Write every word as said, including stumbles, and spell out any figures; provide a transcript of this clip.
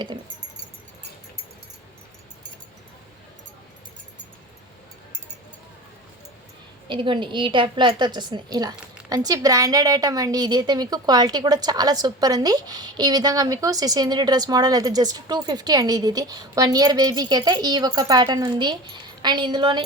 అయితే ఇదిగోండి, ఈ టైప్లో అయితే వచ్చేస్తుంది. ఇలా మంచి బ్రాండెడ్ ఐటమ్ అండి ఇది అయితే. మీకు క్వాలిటీ కూడా చాలా సూపర్ ఉంది. ఈ విధంగా మీకు సిసింద్రి డ్రెస్ మోడల్ అయితే just two fifty అండి ఇది. ఇది వన్ ఇయర్ బేబీకి అయితే ఈ ఒక ప్యాటర్న్ ఉంది. అండ్ ఇందులోనే.